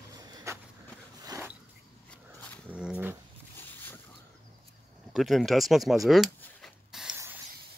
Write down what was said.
Gut, dann testen wir es mal so.